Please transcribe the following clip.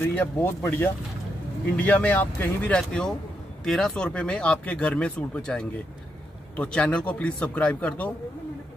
रही है, बहुत बढ़िया। इंडिया में आप कहीं भी रहते हो 1300 रुपये में आपके घर में सूट पहुंचाएंगे। तो चैनल को प्लीज़ सब्सक्राइब कर दो।